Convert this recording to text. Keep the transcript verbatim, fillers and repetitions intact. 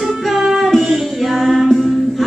Sukaria.